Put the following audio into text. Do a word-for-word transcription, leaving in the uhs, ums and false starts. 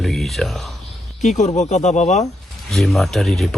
লইয়ে যা। কি করবো কাদা বাবা? যে মাতারিরে।